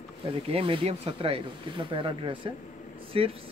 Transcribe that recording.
ये देखिए, medium 17 euro, कितना प्यारा ड्रेस है, सिर्फ।